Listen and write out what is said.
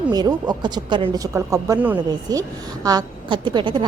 మీరు ఒక్క చుక్క రెండు చుక్కలు కొబ్బరి నూనె వేసి ఆ కత్తిపీటకి.